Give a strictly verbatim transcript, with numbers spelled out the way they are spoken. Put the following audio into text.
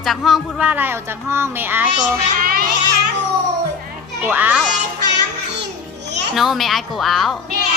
จากห้องพูดว่าอะไรออกจากห้อง May I go go out? No, may I go out?